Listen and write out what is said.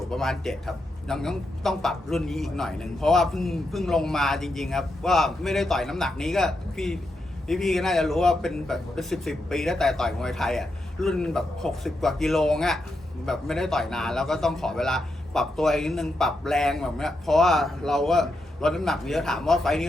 ประมาณ 7 ครับยังต้องปรับรุ่นนี้อีกหน่อยหนึ่งเพราะว่าเพิ่งลงมาจริง ๆ ครับ ว่าไม่ได้ต่อยน้ำหนักนี้ก็พี่พี่ๆก็น่าจะรู้ว่าเป็นแบบเป็นสิบสิบปีตั้งแต่ต่อยมวยไทยอ่ะรุ่นแบบ60กว่ากิโลเงี้ยแบบไม่ได้ต่อยนานแล้วก็ต้องขอเวลาปรับตัวอีกนิดนึงปรับแรงแบบเนี้ยเพราะว่าเราก็ลดน้ำหนักเยอะถามว่าไฟต์นี้